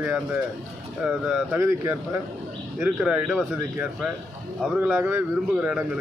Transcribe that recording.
அந்த தகுதிக்கேற்ப இருக்கிற இடவசதிக்கேற்ப அவர்களாகவே விரும்புகிற இடங்களுக்கு.